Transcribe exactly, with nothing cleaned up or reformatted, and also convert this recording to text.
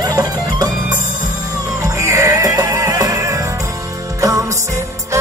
Yeah. Come sit.